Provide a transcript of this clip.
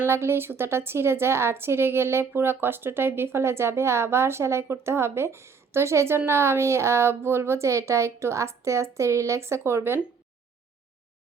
লাগলেই সুতাটা ছিঁড়ে যায়, আর ছিঁড়ে গেলে পুরো কষ্টটাই বিফলে যাবে, আবার সেলাই করতে হবে। তো সেই জন্য আমি বলবো যে এটা একটু আস্তে আস্তে রিল্যাক্সে করবেন।